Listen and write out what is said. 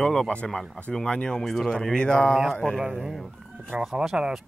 Yo lo pasé mal. Ha sido un año muy duro de mi vida. Trabajabas a las